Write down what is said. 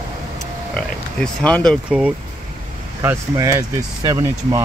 Alright, this Honda Accord customer has this 7-inch.